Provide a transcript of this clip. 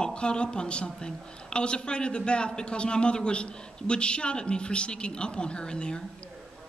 Caught up on something. I was afraid of the bath because my mother would shout at me for sneaking up on her in there.